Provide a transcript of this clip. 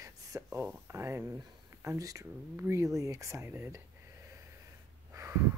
So I'm just really excited.